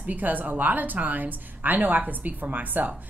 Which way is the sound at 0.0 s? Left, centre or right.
Right.